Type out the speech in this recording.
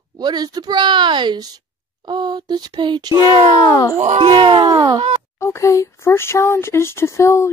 What is the prize? This page. Yeah! Yeah! Okay, first challenge is to fill